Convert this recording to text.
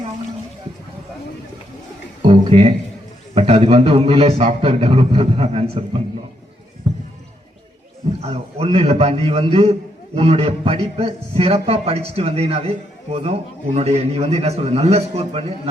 Okay, but அதுக்கு வந்து உண்மையிலே சாஃப்ட்வேர் டெவலப்பர் தான் ஆன்சர் பண்ணணும். அது ஒன்றும் இல்லைப்பா, நீ வந்து உன்னுடைய படிப்பை சிறப்பாக படிச்சுட்டு வந்தீங்கன்னாவே போதும். உன்னுடைய நீ வந்து என்ன சொல்றது, நல்ல ஸ்கோர் பண்ணி.